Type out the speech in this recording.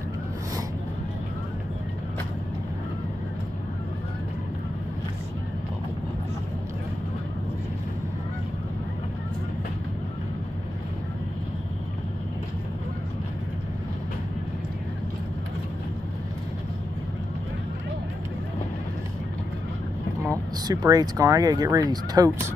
Well, Super 8's gone. I gotta get rid of these totes.